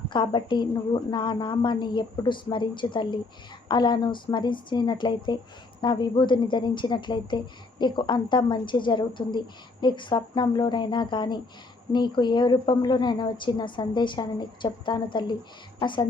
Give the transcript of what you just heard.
కాబట్టి నువ్వు నా నామాన్ని ఎప్పుడు స్మరించు తల్లి. అలా నువ్వు స్మరించినట్లయితే, నా విభూతిని ధరించినట్లయితే నీకు అంతా మంచి జరుగుతుంది. నీకు స్వప్నంలోనైనా కానీ, నీకు ఏ రూపంలోనైనా వచ్చి నా సందేశాన్ని నీకు చెప్తాను తల్లి. నా.